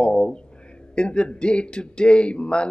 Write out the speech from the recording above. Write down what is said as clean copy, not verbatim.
In the day-to-day management.